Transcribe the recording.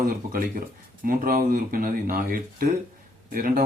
உறுப்பு கழிக்கிறோம். மூன்றாவது உறுப்பு என்னது? 8. இரண்டாம்.